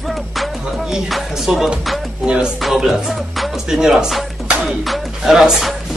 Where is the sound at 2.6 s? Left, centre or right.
Centre.